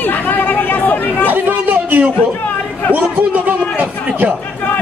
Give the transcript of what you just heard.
Ariko ndababwiye uko urukundo rwo muri Afurika.